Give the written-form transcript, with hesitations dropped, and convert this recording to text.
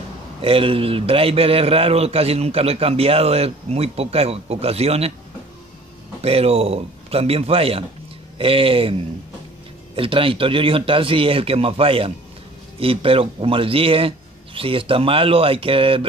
El driver es raro, casi nunca lo he cambiado, es muy pocas ocasiones, pero también falla. El transistor de horizontal sí es el que más falla. Pero como les dije, si está malo hay que